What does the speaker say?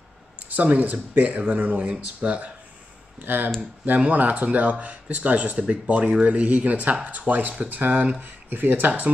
Something that's a bit of an annoyance, but then 1 Attondel. This guy's just a big body, really. He can attack twice per turn. If he attacks a